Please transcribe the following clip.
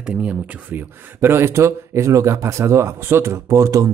Tenía mucho frío. Pero esto es lo que ha pasado a vosotros, por.